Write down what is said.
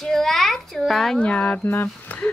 Понятно.